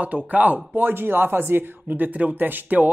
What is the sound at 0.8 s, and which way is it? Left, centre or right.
Speech, right.